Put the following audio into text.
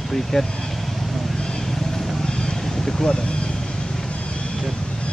Briket. Itu kuat.